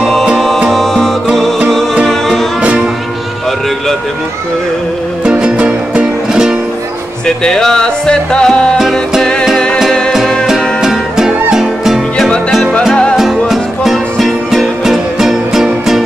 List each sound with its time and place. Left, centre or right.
0.0 s music: centre
2.6 s music: right
5.3 s music: centre
7.2 s music: centre
10.4 s music: centre
13.1 s music: centre